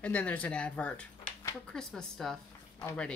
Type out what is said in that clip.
And then there's an advert for Christmas stuff already.